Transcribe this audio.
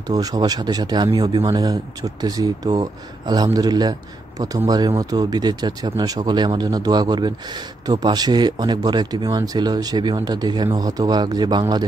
তো সবার সাথে সাথে আমিও বিমানে চড়তেছি। তো আলহামদুলিল্লাহ প্রথমবারের মতো বিদেশ যাচ্ছি, আপনারা সকলে আমার জন্য দোয়া করবেন। তো পাশে অনেক বড় একটি বিমান ছিল, সেই বিমানটা দেখে আমি হতবাক যে বাংলাদেশ।